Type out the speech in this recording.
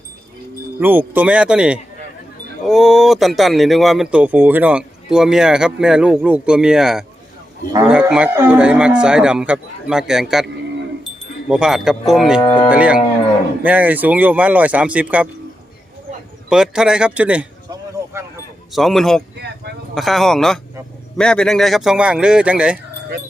ลูกตัวแม่ตัวนี้ โอ้ตันๆนี่นึกว่ามันตัวผู้พี่น้อง ตัวเมียครับแม่ลูกลูกตัวเมีย ผู้รักมักผู้ใดมักสายดำครับมักแกงกัด บ่พลาดครับโคมนี่เป็นตะเลี่ยง แม่ก็สูงอยู่ประมาณ130ครับ เปิดเท่าไหร่ครับชุดนี้ 26,000ครับผม 26,000ราคาห้องเนาะ ครับผม แม่เป็นจังไดครับท้องว่างหรือจังได ก็